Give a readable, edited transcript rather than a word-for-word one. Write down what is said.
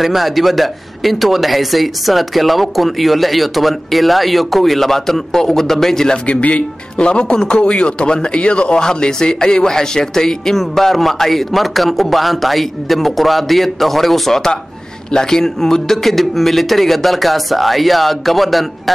Arrimaha dibadda inta u dhexaysay sanadkii 2016 ilaa iyo 21 oo ugu dambeyntii la afgembiyey 2011. Iyada oo hadlaysay ayay waxay sheegtay in Barma ay markan u baahan tahay dimuquraadiyad horey u socota, laakiin muddo kadib militariga dalkaas ayaa gabadhan.